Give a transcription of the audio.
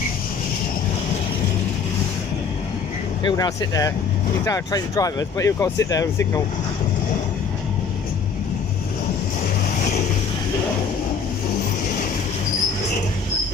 He'll now sit there. He's now trained the drivers, but he'll got to sit there and signal.